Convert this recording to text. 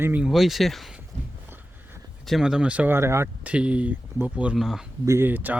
Timing હોય છે, જેમાં તમે સવારે 8થી બપોરના 2, 4.